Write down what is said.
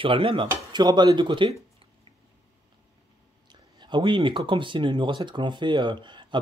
Sur elle-même. Tu rabats les deux côtés. Ah oui, mais comme c'est une recette que l'on fait à